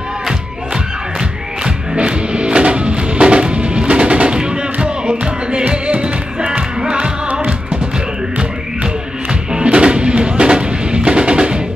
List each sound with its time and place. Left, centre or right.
2.0 s music: right
6.8 s music: right
8.8 s music: right